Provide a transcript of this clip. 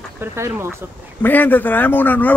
Pero está hermoso. Mi gente, traemos una nueva